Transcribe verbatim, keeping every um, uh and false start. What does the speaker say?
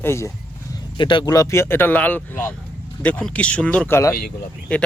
এই যে এটা গোলাপি, এটা লাল। লাল। দেখুন কি সুন্দর কালার। এই যে গোলাপি। এটা।